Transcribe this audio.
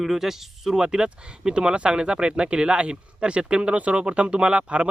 व्हिडिओच्या सुरुवातीलाच मी तुम्हाला सांगण्याचा प्रयत्न केलेला आहे. तर शेतकरी मित्रांनो, सर्वप्रथम तुम्हाला फार्मर